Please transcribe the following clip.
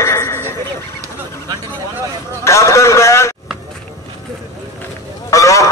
Captain band. Hello.